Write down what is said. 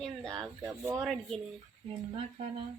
എന്താ ബോറടിക്കണേ? എന്താക്കാനാ?